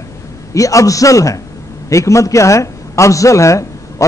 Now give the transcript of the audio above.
ये अफजल है। हिकमत क्या है? अफजल है। और।